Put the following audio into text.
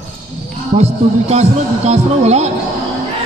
Pass to Di Castro. Di Castro, wala.